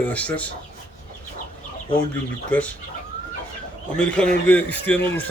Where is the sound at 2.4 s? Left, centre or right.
Centre.